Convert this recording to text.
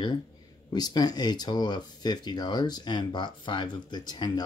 We spent a total of $50 and bought 5 of the $10